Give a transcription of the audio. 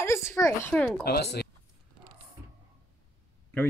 This through. Hang on. Oh, that's the.